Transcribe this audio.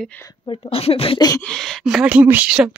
But वहाँ पे गाड़ी में।